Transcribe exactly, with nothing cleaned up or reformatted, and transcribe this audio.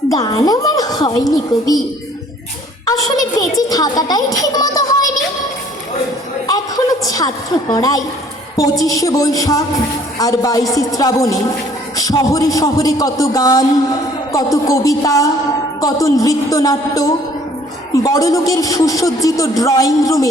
গান আমার হয়নি কবি, আসলে বেঁচে থাকাটাই ঠিক মতো হয়নি। এখনো ছাত্র পড়াই। পঁচিশে বৈশাখ আর বাইশে শ্রাবণে শহরে শহরে কত গান, কত কবিতা, কত নৃত্যনাট্য। বড়লোকের সুসজ্জিত ড্রয়িং রুমে।